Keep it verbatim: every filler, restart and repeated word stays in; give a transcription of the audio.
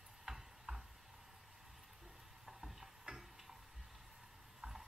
(no speech)